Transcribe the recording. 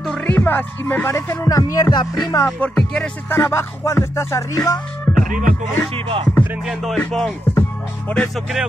Tus rimas y me parecen una mierda, prima, porque quieres estar abajo cuando estás arriba. Arriba como Shiva, prendiendo el bong. Por eso creo.